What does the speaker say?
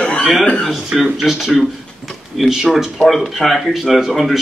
Again, just to ensure it's part of the package, that it's